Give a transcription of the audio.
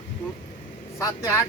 7 ते 8.